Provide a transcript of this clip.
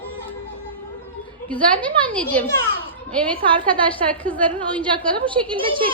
Güzel değil mi anneciğim? Evet arkadaşlar, kızların oyuncakları bu şekilde.